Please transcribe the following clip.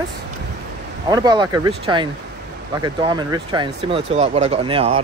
I want to buy like a wrist chain, like a diamond wrist chain, similar to like what I got now. I